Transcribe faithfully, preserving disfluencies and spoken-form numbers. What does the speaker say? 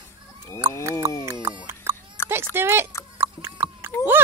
Oh. Let's do it.